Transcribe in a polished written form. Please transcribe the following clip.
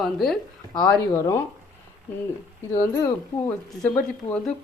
வந்து ஆறி வரும். இது வந்து பூ, செம்பருத்தி பூ வந்து.